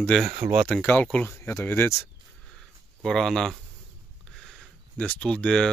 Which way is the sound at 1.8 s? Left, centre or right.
Left.